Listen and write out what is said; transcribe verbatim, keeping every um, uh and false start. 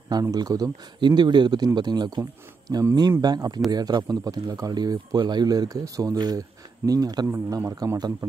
நான் உங்களுக்கு கௌதம். இந்த வீடியோ எதை பற்றின்னு பார்த்தீங்கன்னாக்கும், மீம் பேங்க் அப்படின்னு ஒரு ஏர்ட்ராப் வந்து பார்த்தீங்களா ஆல்ரெடி இப்போ லைவில் இருக்குது. ஸோ வந்து நீங்கள் அட்டன் பண்ணலன்னா மறக்காமல் அட்டன் பண்ணுங்க.